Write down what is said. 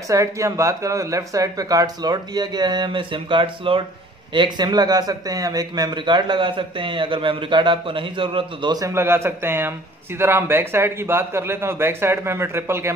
Side की हम बात करें तो लेफ्ट साइड पे कार्ड स्लॉट दिया गया है हमें, SIM card slot. एक सिम लगा सकते हैं हम, एक मेमोरी कार्ड लगा सकते हैं। अगर मेमोरी कार्ड आपको नहीं ज़रूरत तो दो सिम लगा सकते हैं हम। इसी तरह हम बैक साइड की बात कर लेते हैं तो बैक साइड में हमें ट्रिपल।